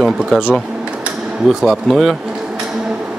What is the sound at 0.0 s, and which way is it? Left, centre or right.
Speech, centre.